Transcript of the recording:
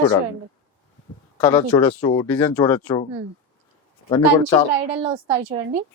చూడాలి. చూడండి. కలర్ చూడొచ్చు, డిజైన్ చూడొచ్చు. ఇవన్నీ కూడా చాలా బ్రైడల్ లో వస్తాయి చూడండి.